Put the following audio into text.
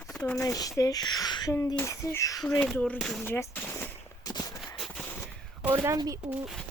Sonra işte şimdi ise şuraya doğru gideceğiz. Oradan bir